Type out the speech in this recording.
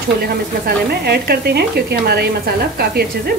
छोले हम इस मसाले में ऐड करते हैं, क्योंकि हमारा ये मसाला काफ़ी अच्छे से।